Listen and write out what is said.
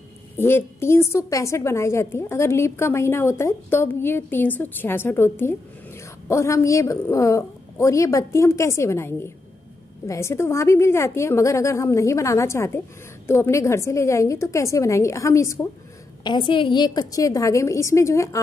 ये 365 बनाई जाती है। अगर लीप का महीना होता है तब ये 366 होती है। और हम ये बत्ती हम कैसे बनाएंगे? वैसे तो वहाँ भी मिल जाती है, मगर अगर हम नहीं बनाना चाहते तो अपने घर से ले जाएंगे तो कैसे बनाएंगे हम इसको? ऐसे ये कच्चे धागे में इसमें जो है।